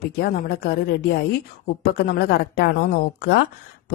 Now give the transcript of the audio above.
നമ്മുടെ കറി റെഡിയായി. ഉപ്പൊക്കെ നമ്മൾ കറക്റ്റാണോ നോക്കുക.